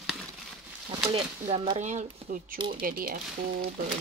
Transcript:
Aku lihat gambarnya lucu, jadi aku beli.